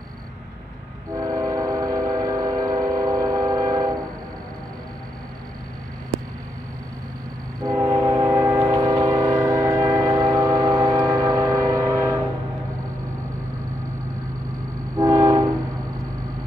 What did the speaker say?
(no speech)